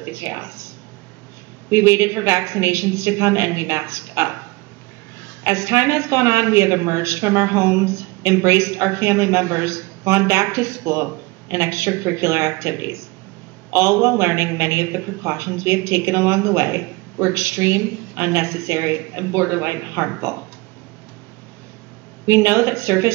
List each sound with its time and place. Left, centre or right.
0.3 s a man's voice: right
1.7 s a man's voice: right
5.4 s a man's voice: right
22.2 s a man's voice: right